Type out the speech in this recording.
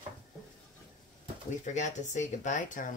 We forgot to say goodbye, Tom.